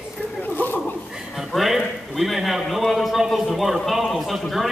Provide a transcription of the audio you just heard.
I pray that we may have no other troubles than what are common on such a journey.